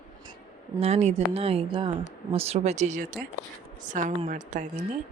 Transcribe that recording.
ನಾನು ಇದನ್ನು ಈಗ ಮೊಸರು ಬಜ್ಜಿ ಜೊತೆ ಸರ್ವ್ ಮಾಡ್ತಾಯಿದ್ದೀನಿ.